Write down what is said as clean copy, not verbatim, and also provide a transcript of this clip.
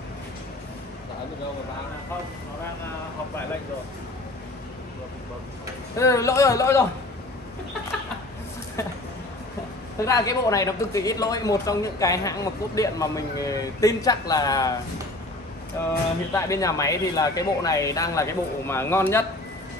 Không, nó đang học lại lệnh rồi. Ừ, lỗi rồi, lỗi rồi. Thực ra cái bộ này nó cực kỳ ít lỗi, một trong những cái hãng mà cốp điện mà mình tin chắc là hiện tại bên nhà máy thì là cái bộ này đang là cái bộ mà ngon nhất.